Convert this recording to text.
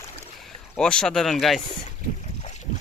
অসাধারণ গাইস।